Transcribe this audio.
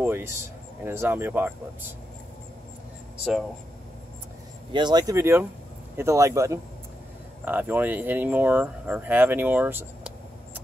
Choice in a zombie apocalypse. So, if you guys like the video, hit the like button. If you want to hit any more or have any more,